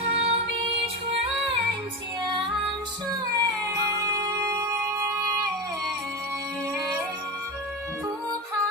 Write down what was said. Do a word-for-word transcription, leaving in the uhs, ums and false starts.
比春江水，不怕。